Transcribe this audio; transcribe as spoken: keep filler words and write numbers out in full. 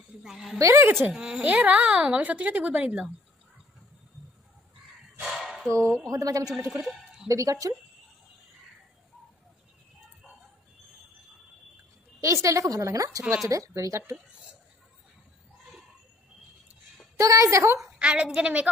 বের হয়ে গেছে। এ রাম, আমি সত্যি সত্যি ভূত বানিয়ে দিলাম। তো ওখান থেকে আমি চুলটা ঠিক করে দিই, বেবি কাট চুল। এই স্টাইলটা খুব ভালো লাগে না ছোট বাচ্চাদের বেবি কাট চুল। তো গাইস দেখো, আমরা দুজনে মেকআপ।